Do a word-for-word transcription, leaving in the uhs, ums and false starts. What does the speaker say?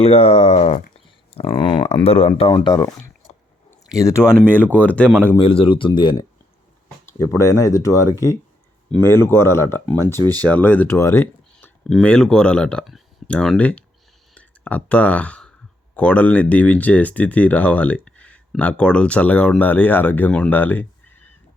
గా అందరూ అంటూ ఉంటారు, ఎదుటివాని మేలు కోరితే మనకు మేలు జరుగుతుంది అని. ఎప్పుడైనా ఎదుటివారికి మేలు కోరాలట, మంచి విషయాల్లో ఎదుటివారి మేలు కోరాలట. ఏమండి, అత్త కోడల్ని దీవించే స్థితి రావాలి. నా కోడలు చల్లగా ఉండాలి, ఆరోగ్యంగా ఉండాలి.